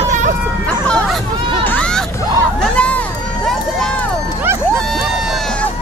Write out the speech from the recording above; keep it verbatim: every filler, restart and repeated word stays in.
Dali! Sayaw!